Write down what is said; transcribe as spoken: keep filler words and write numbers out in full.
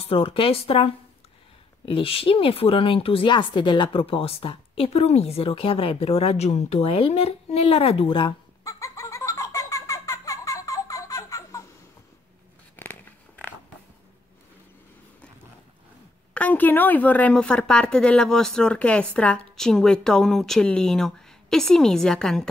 Orchestra? Le scimmie furono entusiaste della proposta e promisero che avrebbero raggiunto Elmer nella radura. Anche noi vorremmo far parte della vostra orchestra, cinguettò un uccellino e si mise a cantare.